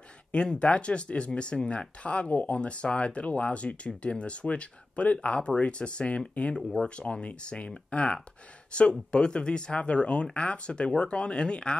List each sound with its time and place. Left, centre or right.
0.3 s speech: centre